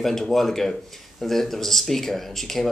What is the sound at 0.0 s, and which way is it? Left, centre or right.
Speech, centre.